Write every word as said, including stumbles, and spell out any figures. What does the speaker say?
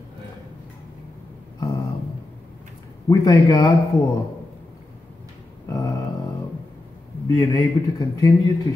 Um, we thank God for uh, being able to continue to